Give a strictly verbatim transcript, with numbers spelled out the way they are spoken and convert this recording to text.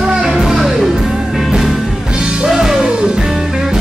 All right, everybody. Woo!